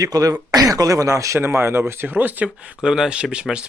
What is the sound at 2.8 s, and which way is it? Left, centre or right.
Speech, centre.